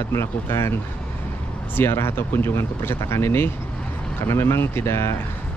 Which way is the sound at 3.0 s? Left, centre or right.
Left.